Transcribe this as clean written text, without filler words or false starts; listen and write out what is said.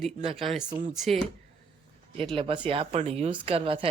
રીતના કાંઈ શું છે, એટલે પછી આપણને યુઝ કરવા થાય.